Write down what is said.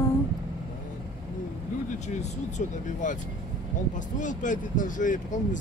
Ну, люди через суд все добиваются. Он построил 5 этажей, потом не